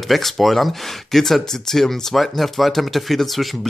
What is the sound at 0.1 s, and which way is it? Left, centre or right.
Speech, centre.